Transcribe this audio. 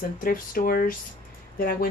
And thrift stores that I went.